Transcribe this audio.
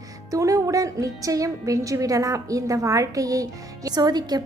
துணிவுடன் நிச்சயம் வென்றுவிடலாம் இந்த வாழ்க்கையை. சோதிக்க.